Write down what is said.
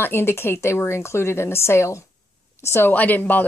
Indicate they were included in the sale, so I didn't bother.